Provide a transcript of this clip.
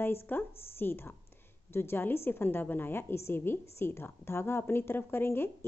इसका सीधा, जो जाली से फंदा बनाया इसे भी सीधा, धागा अपनी तरफ करेंगे।